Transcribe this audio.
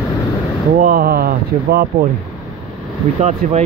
Wow, ce vapori! Uitați-vă.